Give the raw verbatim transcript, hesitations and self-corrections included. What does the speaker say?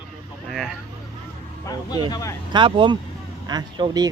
นะ โอเคครับผมอ่ะโชคดี